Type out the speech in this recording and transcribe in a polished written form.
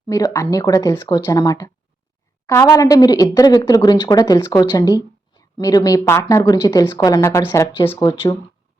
మీరు అన్నీ కూడా తెలుసుకోవచ్చు అన్నమాట. కావాలంటే మీరు ఇద్దరు వ్యక్తుల గురించి కూడా తెలుసుకోవచ్చండి. మీరు మీ పార్ట్నర్ గురించి తెలుసుకోవాలన్నా కూడా సెలెక్ట్ చేసుకోవచ్చు.